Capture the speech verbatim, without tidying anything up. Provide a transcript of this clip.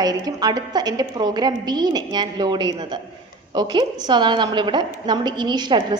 ആയിരിക്കും അടുത്ത എന്റെ പ്രോഗ്രാം ബീനെ ഞാൻ ലോഡ് ചെയ്യുന്നത്. ഓക്കെ, സോ അതാണ് നമ്മളിവിടെ നമ്മുടെ ഇനീഷ്യൽ അഡ്രസ്.